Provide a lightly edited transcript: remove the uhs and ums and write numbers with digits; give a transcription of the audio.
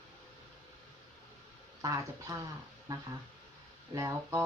ตาจะพร่านะคะ แล้วก็